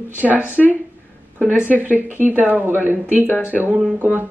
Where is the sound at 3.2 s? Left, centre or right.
Left.